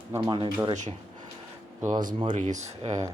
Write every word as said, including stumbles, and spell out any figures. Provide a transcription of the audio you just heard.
Нормальний, до речі, плазморіз. Е,